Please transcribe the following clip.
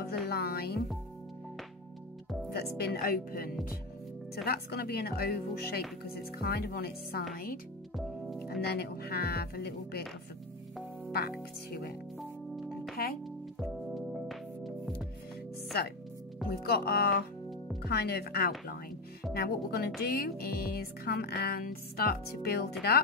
Of the line that's been opened. So that's going to be an oval shape because it's kind of on its side, and then it will have a little bit of the back to it. Okay, so we've got our kind of outline. Now what we're going to do is come and start to build it up.